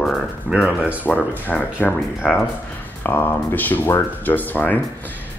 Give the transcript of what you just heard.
Or mirrorless, whatever kind of camera you have. This should work just fine.